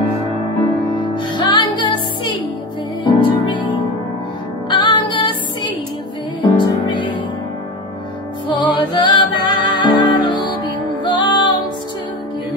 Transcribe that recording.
I'm gonna see a victory. I'm gonna see a victory. For the battle belongs to you.